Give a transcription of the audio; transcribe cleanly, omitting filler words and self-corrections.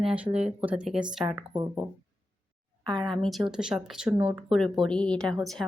আসলে কোথা থেকে স্টার্ট করব। আর আমি যেহেতু সব কিছু নোট করে পড়ি, এটা হচ্ছে।